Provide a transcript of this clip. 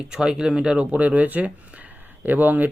6 kilometre ওপরে রয়েছে এবং।